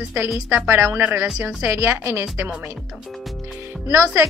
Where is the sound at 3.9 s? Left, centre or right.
Right.